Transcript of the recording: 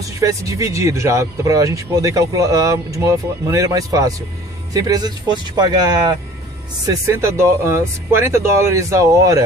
Se tivesse dividido já, para a gente poder calcular de uma maneira mais fácil. Se a empresa fosse te pagar 40 dólares a hora.